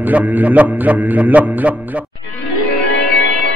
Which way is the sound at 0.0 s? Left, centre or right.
Right.